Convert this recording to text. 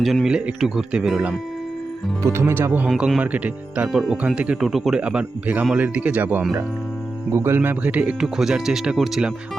তিনজন মিলে একটু ঘুরতে বেরোলাম। প্রথমে যাব হংকং মার্কেটে, তারপর ওখান থেকে টোটো করে আবার ভেগা মলের দিকে যাব আমরা। গুগল ম্যাপ ঘেটে একটু খোঁজার চেষ্টা করছিলাম।